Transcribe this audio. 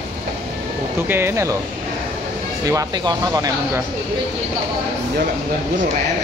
Kudu kene lho. Liwate kono kok nek munggah. Iya, lek munggah dhuwur ora enak.